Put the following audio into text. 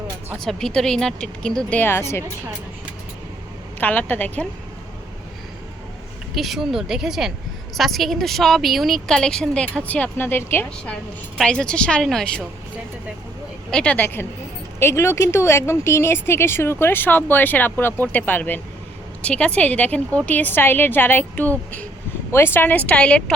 আচ্ছা, ভিতরে ইনার কিন্তু দেয়া আছে। কালারটা দেখেন কি সুন্দর, দেখেছেন? আজকে কিন্তু সব ইউনিক কালেকশন দেখাচ্ছি আপনাদেরকে। প্রাইস হচ্ছে 950। এটা দেখেন, এগুলো কিন্তু একদম টিন এজ থেকে শুরু করে সব বয়সের আপুরা পড়তে পারবেন, ঠিক আছে? এই যে দেখেন কোটি স্টাইলের, যারা একটু ওয়েস্টার্ন স্টাইলের।